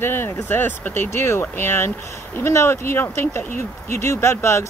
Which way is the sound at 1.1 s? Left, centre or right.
Left.